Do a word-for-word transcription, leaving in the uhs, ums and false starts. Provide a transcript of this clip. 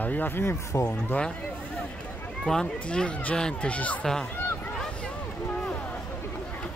Arriva fino in fondo, eh. Quanti gente ci sta.